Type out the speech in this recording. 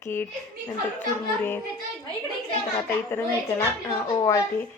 Biscuit, नंतर चुरमुरे. तर आता इथं मी त्याला ओवाळते.